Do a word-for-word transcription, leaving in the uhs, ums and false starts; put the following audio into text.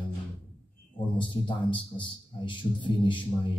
Almost three times because I should finish my.